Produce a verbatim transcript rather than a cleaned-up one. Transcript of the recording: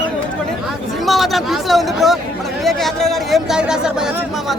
Cinema మాత్రం peaks లో ఉంది బ్రో. మన వివేక్ యాత్ర గారు ఏం తాగి రాస్తారు భయ్యా సినిమా మాత్రం.